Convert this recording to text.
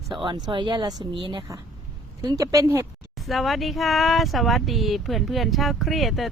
สะอ่อนซอยยายรัศมีเนี่ยค่ะ ถึงจะเป็นเห็ด สวัสดีค่ะ สวัสดีเพื่อนเพื่อนๆชาวครีเอเตอร์